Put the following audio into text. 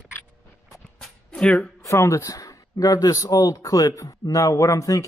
Here, found it. Got this old clip. Now what I'm thinking